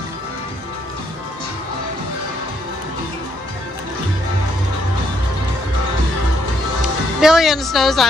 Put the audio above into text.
Millions knows.